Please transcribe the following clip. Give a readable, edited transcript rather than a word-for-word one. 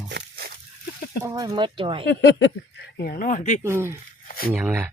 โอ้ย หมดจ่อย อย่างน้อยติ อิหยังล่ะ